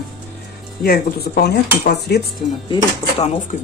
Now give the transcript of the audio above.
Я их буду заполнять непосредственно перед постановкой в